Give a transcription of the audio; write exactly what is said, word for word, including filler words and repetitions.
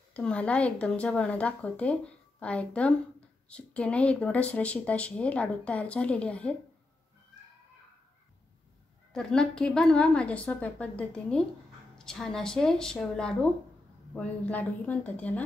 तुम्हाला एकदम जवळनं दाखवते. पहा, एकदम सुके नाही, एकदम रसरशीत असे हे लाडू तयार झालेले आहेत. तर नक्की बनवा माझ्या सोप्या पद्धतीने छान असे शेव लाडू, वळीव लाडूही म्हणतात याला.